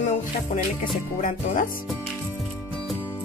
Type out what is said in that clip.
Me gusta ponerle que se cubran todas.